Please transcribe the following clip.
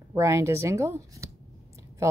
Ryan Dzingel.